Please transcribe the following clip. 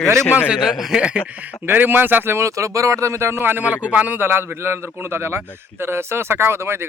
गरीब माणसं इथं, गरीब माणसं असल्यामुळे थोडं बरं वाटतं मित्रांनो. आणि मला खूप आनंद झाला आज भेटल्यानंतर कोण दादाला. तर सहसा काय होतं माहिती आहे?